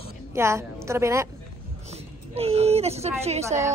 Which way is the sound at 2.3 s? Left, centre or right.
Right.